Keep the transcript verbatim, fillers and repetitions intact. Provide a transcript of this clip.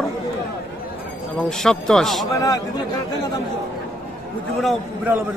এবং সপ্তশ।